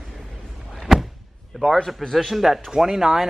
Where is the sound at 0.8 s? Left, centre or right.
Centre.